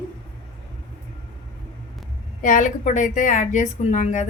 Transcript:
యాలక పొడి అయితే యాడ్ చేసుకున్నాం కదా.